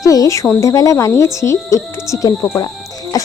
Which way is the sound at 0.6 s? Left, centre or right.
Left.